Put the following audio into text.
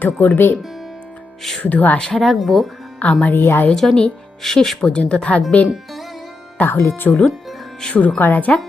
করবে। শুধু আশা রাখব আমার এই আয়োজনে শেষ পর্যন্ত থাকবেন। তাহলে চলুন শুরু করা যাক।